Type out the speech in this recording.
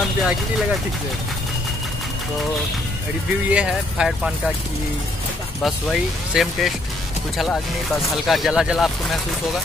पे आग ही नहीं लगा ठीक से। तो रिव्यू ये है फायर पान का कि बस वही सेम टेस्ट, कुछ अलग नहीं, बस हल्का जला जला आपको महसूस होगा।